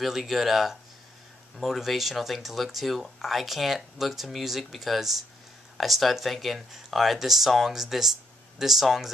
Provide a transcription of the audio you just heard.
Really good motivational thing to look to. I can't look to music because I start thinking, all right, this song's